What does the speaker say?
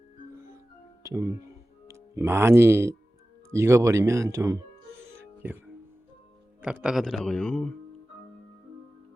좀 많이 익어버리면 좀 딱딱하더라고요.